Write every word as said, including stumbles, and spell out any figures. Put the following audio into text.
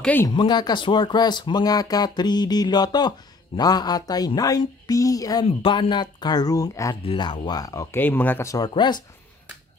Okay, mga ka-Swertres, mga ka three D Lotto, naatay nine P M banat karong adlaw. Okay, mga ka-Swertres.